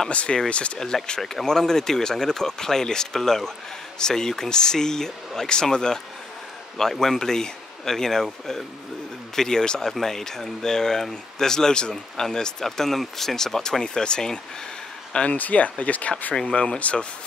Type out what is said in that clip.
Atmosphere is just electric, and what I'm going to do is I'm going to put a playlist below so you can see like some of the like Wembley videos that I've made, and there's loads of them, and I've done them since about 2013, and yeah, they're just capturing moments of